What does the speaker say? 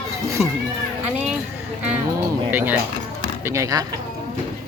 อันนี้ เป็นไง เป็นไงคะ?